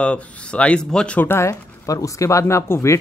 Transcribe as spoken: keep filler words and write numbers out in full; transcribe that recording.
Size बहुत छोटा है, पर उसके बाद में आपको वेट।